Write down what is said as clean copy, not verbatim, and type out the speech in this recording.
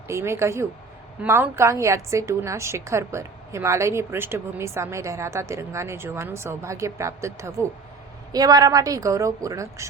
ટીમે કહ્યું, માઉન્ટ કાંગ યાત્સે 2ના શિખર પર હિમાલયની પૃષ્ઠભૂમિ સામે લહેરાતા તિરંગાને જોવાનું સૌભાગ્ય પ્રાપ્ત થવું એ અમારા માટે ગૌરવપૂર્ણ ક્ષણ.